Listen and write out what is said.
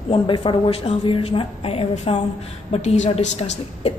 One by far the worst aloe veras I ever found, but these are disgusting.